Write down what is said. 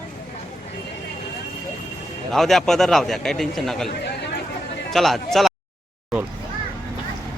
राहू द्या पदर, राहू द्या, काही टेन्शन नका घेऊ. चला चला, रोल.